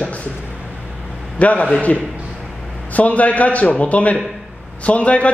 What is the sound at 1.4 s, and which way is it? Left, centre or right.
A man's voice, left.